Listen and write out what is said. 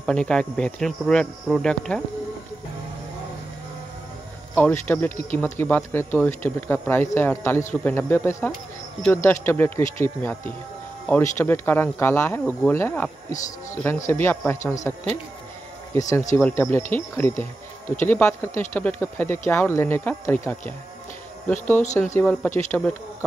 Company का एक बेहतरीन प्रोडक्ट है। और इस टैबलेट की कीमत की बात करें तो इस टैबलेट का प्राइस है 48 रुपये 90 पैसा, जो 10 टैबलेट की स्ट्रिप में आती है। और इस टैबलेट का रंग काला है और गोल है। आप इस रंग से भी आप पहचान सकते हैं कि सेंसिबल टैबलेट ही खरीदे हैं। तो चलिए बात करते हैं इस टैबलेट के फ़ायदे क्या है और लेने का तरीका क्या है। दोस्तों, सेंसिबल 25 टैबलेट का।